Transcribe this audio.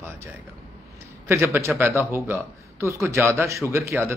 आ जाएगा। फिर जब बच्चा पैदा होगा तो उसको ज़्यादा शुगर की आदत।